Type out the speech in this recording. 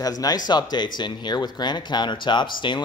It has nice updates in here with granite countertops, stainless